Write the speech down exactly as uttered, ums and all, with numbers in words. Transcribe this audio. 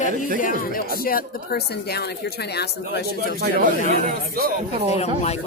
I didn't think it was Down. They'll shut the person down if you're trying to ask them questions. They'll shut them down. They don't like.